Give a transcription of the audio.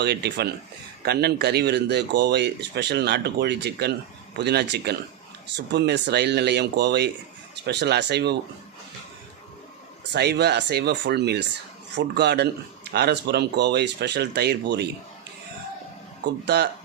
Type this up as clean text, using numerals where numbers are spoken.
வகை டிஃபன். கண்ணன் கறி விருந்து கோவை ஸ்பெஷல் நாட்டுக்கோழி சிக்கன், புதினா சிக்கன். சுப்பு மெஸ் ரயில் நிலையம் கோவை ஸ்பெஷல் சைவ அசைவ full meals. Food garden RS Puram Kovai special தயிர் பூரி. குப்தா.